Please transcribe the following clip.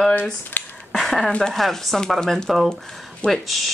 Those, and I have some buttermenthol, which